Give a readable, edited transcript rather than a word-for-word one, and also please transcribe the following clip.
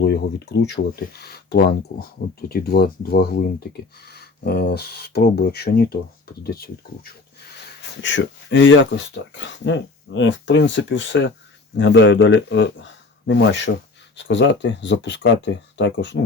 Його відкручувати, планку. От ті два гвинтики. Спробую, якщо ні, то прийдеться відкручувати. Так що, якось так. Ну, в принципі, все. Гадаю, далі нема що сказати, запускати також. Ну,